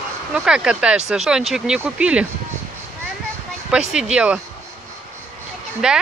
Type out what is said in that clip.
Ну как катаешься? Жетончик не купили? Посидела. Да?